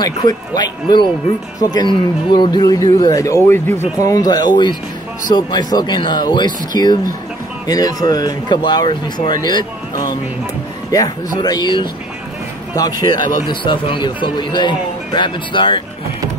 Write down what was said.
My quick, light little root fucking little doodly doo that I always do for clones. I always soak my fucking Oasis cubes in it for a couple hours before I do it. Yeah, this is what I use. Talk shit. I love this stuff. I don't give a fuck what you say. Rapid start.